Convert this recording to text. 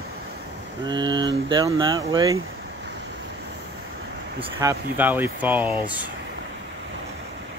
And down that way is Happy Valley Falls.